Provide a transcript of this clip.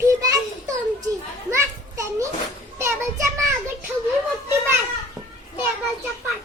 Bag तुमची. मग त्यांनी टेबलच्या मागे ठेवली मोठी बॅग टेबलच्या.